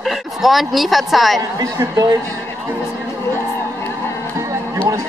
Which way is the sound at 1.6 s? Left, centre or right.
Right.